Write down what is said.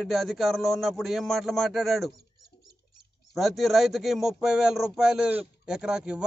రెడ్డి అధికారంలో ఉన్నప్పుడు ఏం మాటలు మాట్లాడాడు? ప్రతి రైతుకి 30,000 రూపాయలు ఎకరాకి.